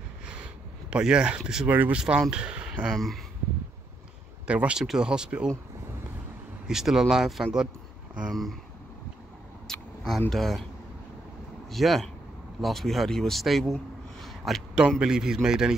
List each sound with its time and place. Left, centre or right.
0.3 s a sound: centre
1.7 s speech: right
2.0 s a man's voice: centre
2.9 s speech: centre
4.5 s a man's voice: centre
6.7 s speech: centre
9.7 s a sound: centre
10.3 s speech: centre
11.7 s speech: centre
14.2 s a sound: centre
15.0 s a man's voice: centre